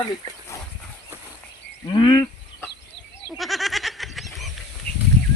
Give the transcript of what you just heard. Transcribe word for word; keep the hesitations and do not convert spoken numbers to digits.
હમ.